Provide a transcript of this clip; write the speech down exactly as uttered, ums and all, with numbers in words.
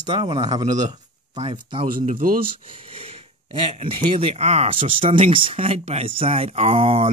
Star when I have another five thousand of those. Uh, and here they are, so standing side by side. Oh,